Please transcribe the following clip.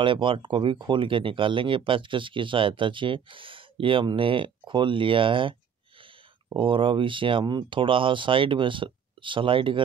वाले पार्ट को भी खोल के निकालेंगे पेचकस की सहायता से। ये हमने खोल लिया है और अब इसे हम थोड़ा साइड में स्लाइड कर।